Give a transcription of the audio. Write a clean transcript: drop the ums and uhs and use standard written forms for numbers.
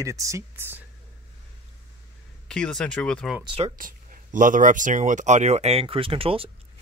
Heated seats, keyless entry with remote start, leather wrap steering with audio and cruise controls.